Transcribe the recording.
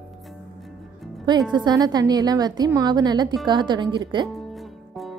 இப்போ எக்ஸஸான தண்ணியெல்லாம் வற்றி மாவு நல்லா திக்காக தொடங்கியிருக்கு.